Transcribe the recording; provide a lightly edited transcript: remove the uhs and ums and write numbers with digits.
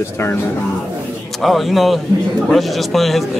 This tournament. Oh, you know, Russ is just playing his.